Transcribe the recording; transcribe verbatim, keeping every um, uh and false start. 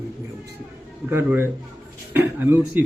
উঠছি। উঠার পরে আমি উঠছি।